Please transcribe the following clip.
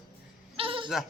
जा.